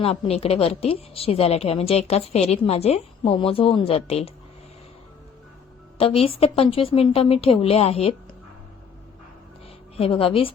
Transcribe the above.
आपण इकडे वरती शिजायला ठेवूया, म्हणजे एकाच फेरीत माझे मोमोज होऊन जातील. तर 20 ते 25 मिनटं मी ठेवले आहेत. हे बघा, 20.